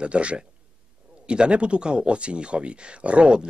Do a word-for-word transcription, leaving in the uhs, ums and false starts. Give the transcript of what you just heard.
Da drže. I da ne budu kao oci njihovi, rod.